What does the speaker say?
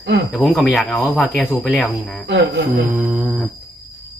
แต่ผมก็ไม่อยากเอาเพราะว่าแกสูบไปแล้วนี่นะ เออเออ อืม